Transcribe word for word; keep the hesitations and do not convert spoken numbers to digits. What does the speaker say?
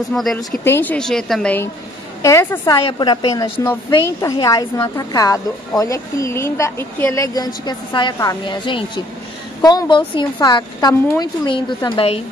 Os modelos que tem G G também. Essa saia por apenas noventa reais no atacado. Olha que linda e que elegante que essa saia tá, minha gente. Com um bolsinho faca, tá muito lindo também.